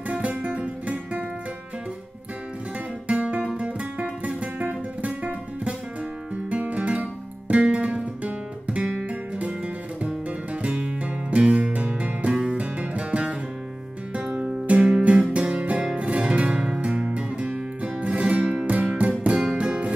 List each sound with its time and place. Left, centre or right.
0.1 s guitar: right
3.1 s guitar: right
3.4 s music: right
10.0 s music: right
18.7 s music: right
19.2 s music: right